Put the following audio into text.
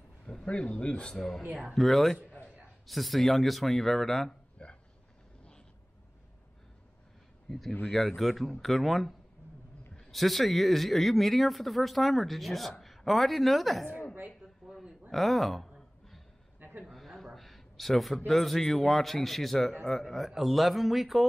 They're pretty loose though. Yeah. Really? Oh, yeah. Is this the youngest one you've ever done? Yeah. You think we got a good one? Sister, are you meeting her for the first time, or did you? Yeah. Oh, I didn't know that. Right before we went. Oh. I couldn't remember. So for those of you watching, she's a 11-week-old.